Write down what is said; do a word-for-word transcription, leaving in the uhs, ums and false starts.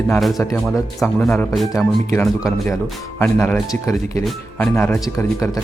नारळसाठी आम्हाला चांगलं नारळ पाहिजे, त्यामुळे मी किराणा दुकानामध्ये आलो आणि नारळाची खरेदी केली. आणि नारळाची खरेदी करता.